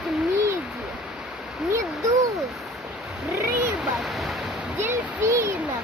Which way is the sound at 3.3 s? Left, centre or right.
Right.